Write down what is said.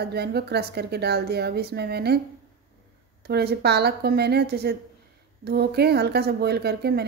अजवाइन को क्रश करके डाल दिया। अब इसमें मैंने थोड़े से पालक को मैंने अच्छे से धो के हल्का सा बॉईल करके मैंने।